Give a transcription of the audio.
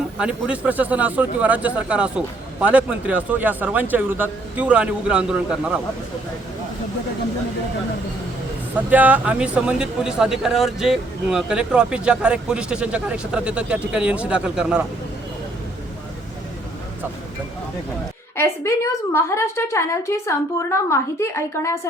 आणि पोलीस प्रशासन असो किंवा राज्य सरकार असो, पालकमंत्री असो, या सर्वांच्या विरोधात तीव्र आणि उग्र आंदोलन करणार आहोत. सध्या आम्ही संबंधित पोलीस अधिकाऱ्यावर जे कलेक्टर ऑफिस ज्या पोलीस स्टेशनच्या कार्यक्षेत्रात येतं त्या ठिकाणी NC दाखल करणार आहोत. SB news Maharashtra चॅनलची संपूर्ण माहिती ऐकण्यासाठी.